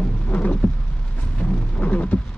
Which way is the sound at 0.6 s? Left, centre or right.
Left.